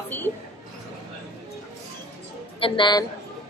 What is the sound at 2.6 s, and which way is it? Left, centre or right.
Speech, centre.